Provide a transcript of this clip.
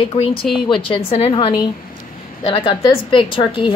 Green tea with ginseng and honey. Then I got this big turkey.